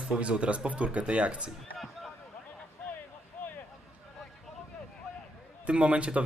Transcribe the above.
Państwo widzą teraz powtórkę tej akcji. W tym momencie to